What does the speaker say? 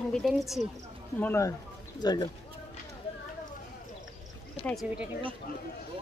বিদায় নিচ্ছি মনে হয় জায়গা। কোথায় ছবিটা নেব?